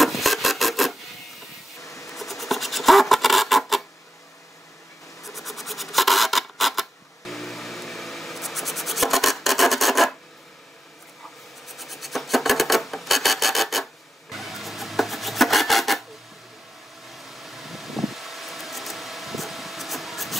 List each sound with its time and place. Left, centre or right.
0.0 s filing: centre
1.8 s a sound: left
2.1 s scratch: centre
5.2 s a sound: centre
11.6 s filing: centre
17.1 s vehicle: centre